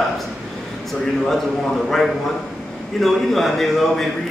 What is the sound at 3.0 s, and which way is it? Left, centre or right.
A man's voice, centre.